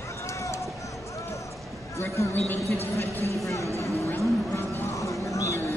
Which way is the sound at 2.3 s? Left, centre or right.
Left.